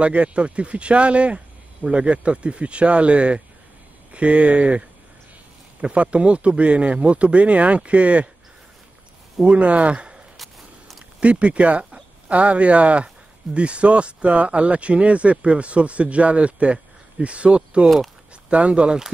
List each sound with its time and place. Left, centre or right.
0.0 s speech: right
9.4 s speech: right
10.3 s a sound: centre
11.1 s speech: right
17.8 s speech: centre
18.5 s speech: right